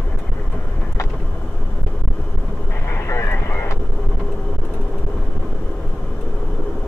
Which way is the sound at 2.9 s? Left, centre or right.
Left.